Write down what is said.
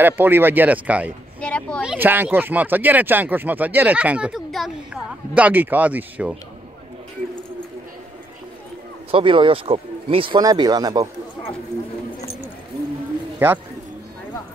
Gyere Poli vagy gyere Sky? Gyere Poli. Csánkos maca, gyere Csánkos maca, gyere Csánkos. Azt mondtuk Dagika. Dagika, az is jó. Co bylo, Jožko? Místo nebyla, nebo? Jak?